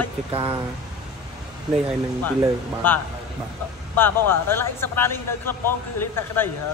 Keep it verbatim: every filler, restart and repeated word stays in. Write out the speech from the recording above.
ជាការនេះហើយនឹងពីលើបាទ បាទបាទបងដោយឡែកសប្តាហ៍នេះនៅក្លឹបបងគឺលីភក្តី។